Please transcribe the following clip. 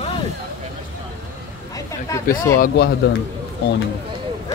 Aqui o pessoal aguardando ônibus.